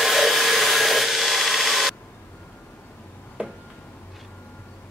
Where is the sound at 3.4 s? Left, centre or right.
Right.